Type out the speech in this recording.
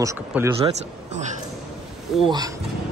Немножко полежать. О!